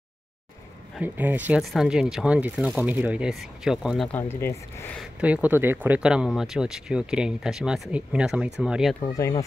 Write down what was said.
はい、4月30日本日のゴミ拾いです。今日はこんな感じです。ということで、これからも街を地球をきれいにいたします。皆様いつもありがとうございます。